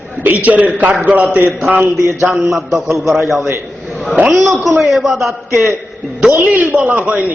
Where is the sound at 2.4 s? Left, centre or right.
Centre.